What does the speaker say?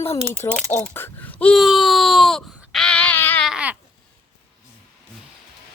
밑으로 어크. 우! 아!